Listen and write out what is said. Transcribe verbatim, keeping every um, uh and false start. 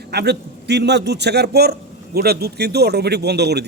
আপনি তিন মাস দুধ ছেঁকার পর গোটা দুধ কিন্তু অটোমেটিক বন্ধ করে দিচ্ছে।